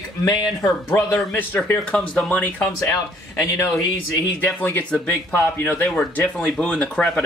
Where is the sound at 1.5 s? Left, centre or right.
Centre.